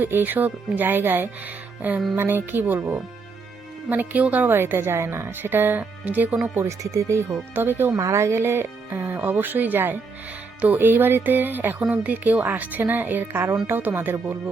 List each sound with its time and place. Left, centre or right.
0.0 s a woman's voice: right
6.7 s speech: right
7.5 s a woman's voice: right
7.9 s a woman's voice: right